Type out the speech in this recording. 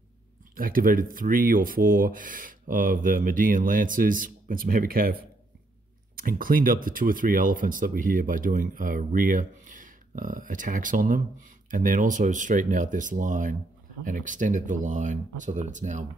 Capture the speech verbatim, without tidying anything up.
Activated three or four of the Median Lancers and some heavy cav, and cleaned up the two or three elephants that were here by doing uh, rear uh, attacks on them, and then also straightened out this line and extended the line so that it's now